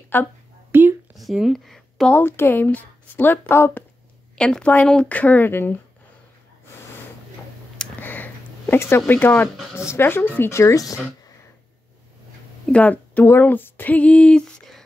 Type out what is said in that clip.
Abusing, Ball Games, Slip Up, and Final Curtain. Next up, we got special features. We got The World of Piggies,